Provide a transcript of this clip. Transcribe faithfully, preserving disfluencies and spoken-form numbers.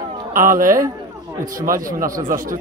Ale utrzymaliśmy nasze zaszczyty.